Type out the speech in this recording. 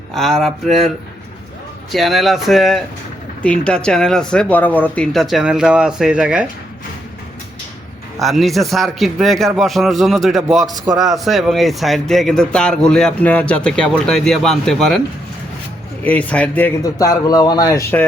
আর আপনার চ্যানেল আছে, তিনটা চ্যানেল আছে, বড় বড় তিনটা চ্যানেল দেওয়া আছে এই জায়গায়। আর নিচে সার্কিট ব্রেকার বসানোর জন্য দুইটা বক্স করা আছে এবং এই সাইড দিয়ে কিন্তু তারগুলি আপনারা যাতে কেবলটাই দিয়ে বাঁধতে পারেন, এই সাইড দিয়ে কিন্তু তারগুলো অনায়াসে।